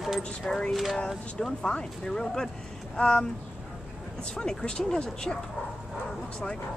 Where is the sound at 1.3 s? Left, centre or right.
Centre.